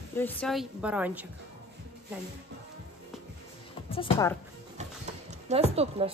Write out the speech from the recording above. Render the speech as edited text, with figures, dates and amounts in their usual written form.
І ось цей баранчик. Гляньте. Це скарб. Наступна.